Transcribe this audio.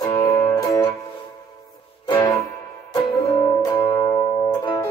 (no speech)